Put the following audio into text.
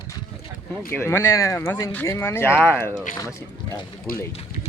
શું કહેવાય? મને મશીન કઈમાં નહીં. ચા મશીન ભૂલાઈ ગયું.